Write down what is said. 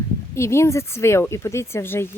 І він зацвів. І подивіться, вже є.